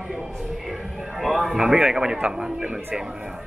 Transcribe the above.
Mình không biết ở đây có bao nhiêu tầng á, để mình xem.